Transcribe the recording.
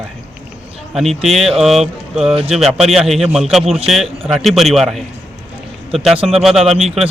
आहे आणि ते जे व्यापारी आहे हे मलकापूरचे राठी परिवार आहे. तर त्या संदर्भात आज आम्ही इकडे.